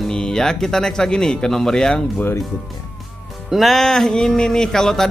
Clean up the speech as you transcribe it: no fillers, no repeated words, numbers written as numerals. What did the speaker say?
Nih ya, kita next lagi nih ke nomor yang berikutnya. Nah, ini nih kalau tadi